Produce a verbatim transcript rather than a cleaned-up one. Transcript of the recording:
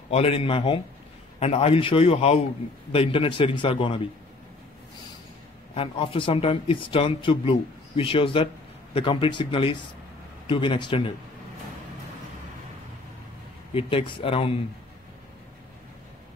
Already in my home, and I will show you how the internet settings are gonna be. And after some time it's turned to blue, which shows that the complete signal is to be extended. It takes around